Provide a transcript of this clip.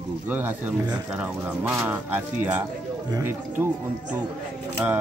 Google hasil muzakarah ulama Asia itu untuk.